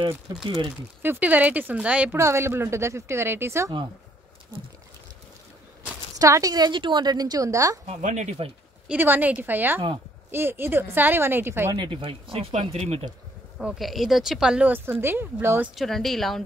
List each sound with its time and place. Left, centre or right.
0.4 s speech: right
1.0 s a woman's voice: right
2.1 s speech: right
6.1 s speech: right
6.5 s a woman's voice: right
8.8 s a woman's voice: right
11.7 s speech: right
13.6 s speech: centre
14.7 s a woman's voice: right
15.7 s speech: centre